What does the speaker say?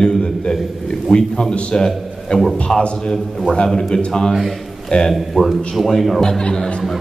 Knew that if we come to set and we're positive and we're having a good time and we're enjoying our My